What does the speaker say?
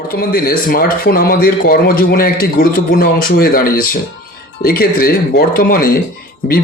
বর্তমান দিনে স্মার্টফোন আমাদের কর্মজীবনে একটি গুরুত্বপূর্ণ অংশ হয়ে দাঁড়িয়েছে। এক্ষেত্রে বর্তমানে।